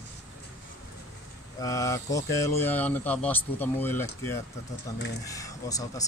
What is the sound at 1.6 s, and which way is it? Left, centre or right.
Speech, centre.